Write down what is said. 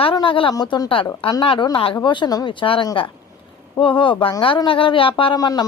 నగలు అమ్ముతుంటాడు అన్నాడు నాగభూషణం విచారంగా. ఓహో, బంగారు నగల వ్యాపారం అన్న.